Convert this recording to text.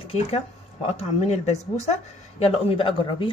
الكيكه واطعم من البسبوسه. يلا قومي بقى جربيها.